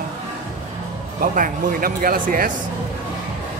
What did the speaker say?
Bảo tàng 10 năm Galaxy S.